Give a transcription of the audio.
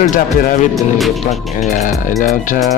Cabai rawit ini geplak ya. Ini ada.